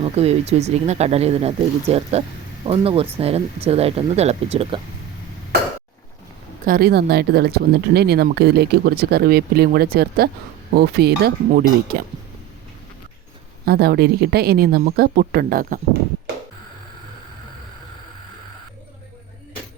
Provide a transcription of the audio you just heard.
നമുക്ക് വേവിച്ച് വെച്ചിരിക്കുന്ന കടല ഇതിനകത്തേക്ക് ചേർത്ത് ഒന്ന് കുറച്ച് നേരം ചെറുതായിട്ടൊന്ന് തിളപ്പിച്ചെടുക്കാം. കറി നന്നായിട്ട് തിളച്ച് വന്നിട്ടുണ്ട്. ഇനി നമുക്കിതിലേക്ക് കുറച്ച് കറിവേപ്പിലയും കൂടെ ചേർത്ത് ഓഫ് ചെയ്ത് മൂടി വയ്ക്കാം. അതവിടെ ഇരിക്കട്ടെ. ഇനി നമുക്ക് പുട്ടുണ്ടാക്കാം.